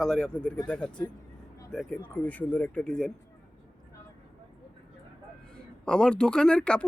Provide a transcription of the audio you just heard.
কালারই আপনাদেরকে দেখাচ্ছি। দেখেন খুবই সুন্দর একটা ডিজাইন। আমার দোকানের কাপড়।